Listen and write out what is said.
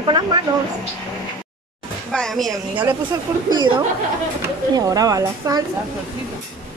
Con las manos. Vaya, miren, ya le puse el curtido. Y ahora va la salsa.